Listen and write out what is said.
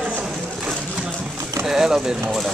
A little bit more.